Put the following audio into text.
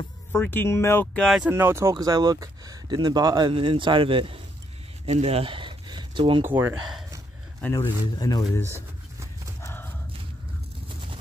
Freaking milk, guys. I know it's whole because I looked in the inside of it, and it's a 1 quart. I know what it is. I know what it is.